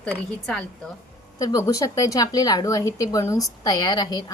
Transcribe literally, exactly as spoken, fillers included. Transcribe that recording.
तरीही चालतं. तर बघू शकता, जे आपले लाडू आहेत ते बनवून तयार आहेत.